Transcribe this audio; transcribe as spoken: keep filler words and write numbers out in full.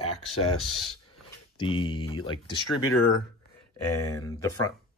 Access the like distributor and the front.